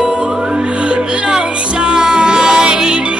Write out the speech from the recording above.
Lo sai.